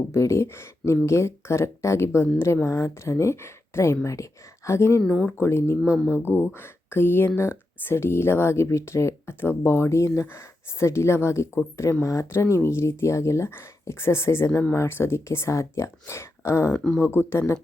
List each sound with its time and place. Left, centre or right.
0.1 s speech: left
16.7 s speech: centre
17.0 s speech: left